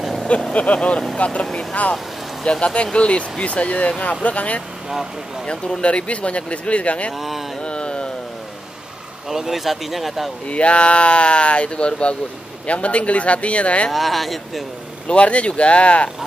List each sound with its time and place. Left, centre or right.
0.5 s speech: left
1.5 s speech: centre; by 4.6 s left
5.5 s speech: left
7.2 s speech: centre
7.6 s carnatic music: left
9.3 s speech: centre
10.5 s speech: left
13.9 s speech: centre
15.0 s speech: left